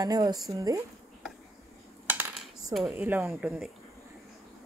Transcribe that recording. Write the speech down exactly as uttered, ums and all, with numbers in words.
వస్తుంది. సో ఇలా ఉంటుంది.